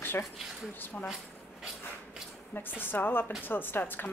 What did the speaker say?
Mixer. We just want to mix this all up until it starts coming.